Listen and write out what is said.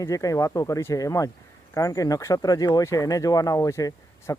જે કંઈ વાતો કરી છે એમાં જ, કારણ કે નક્ષત્ર જે હોય છે એને જોવાના હોય છે.